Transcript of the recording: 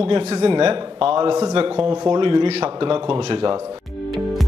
Bugün sizinle ağrısız ve konforlu yürüyüş hakkında konuşacağız.